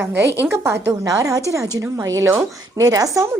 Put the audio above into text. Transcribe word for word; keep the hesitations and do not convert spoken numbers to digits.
எங்க பார்த்தோம்னா ராஜராஜனும் மயிலும் நேரா சாமு.